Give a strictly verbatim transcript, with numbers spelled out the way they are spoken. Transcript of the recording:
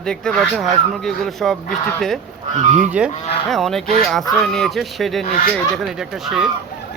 দেখতে পাচ্ছেন হাঁস মুরগিগুলো সব বৃষ্টিতে ভিজে, হ্যাঁ, অনেকেই আশ্রয় নিয়েছে শেডের নিচে। এই দেখেন, এটা একটা শেড।